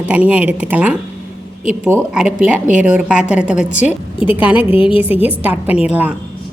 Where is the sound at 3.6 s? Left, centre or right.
Left.